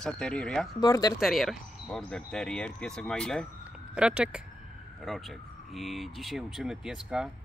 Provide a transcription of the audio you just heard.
Terrier jak? Border Terrier. Border Terrier. Piesek ma ile? Roczek. Roczek. I dzisiaj uczymy pieska.